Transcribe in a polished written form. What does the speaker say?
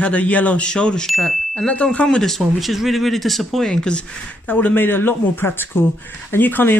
Had a yellow shoulder strap, and that don't come with this one, which is really, really disappointing because that would have made it a lot more practical. And you can't even